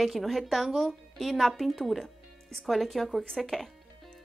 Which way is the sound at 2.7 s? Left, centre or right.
Centre.